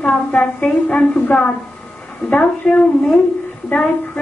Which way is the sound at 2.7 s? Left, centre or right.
Centre.